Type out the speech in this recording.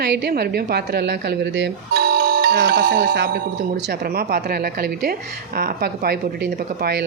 Night மறுபடியும் பாத்திரம் எல்லாம் கழுவுறது, பசங்களை சாப்பிட கொடுத்து முடிச்ச அப்புறமா பாத்திரம் எல்லாம் கழுவிட்டு அப்பாவுக்கு பாய் போட்டுட்டு இந்த பக்கம் பாயெல்லாம்.